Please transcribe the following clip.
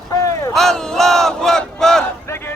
আল্লাহু আকবার।